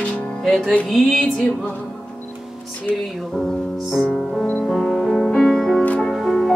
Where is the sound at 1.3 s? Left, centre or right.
Centre.